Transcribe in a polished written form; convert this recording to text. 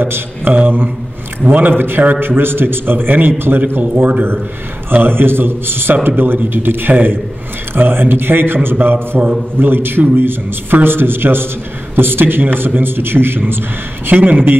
One of the characteristics of any political order is the susceptibility to decay. And decay comes about for really two reasons. First is just the stickiness of institutions. Human beings.